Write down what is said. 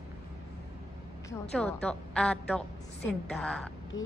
京都アートセンター。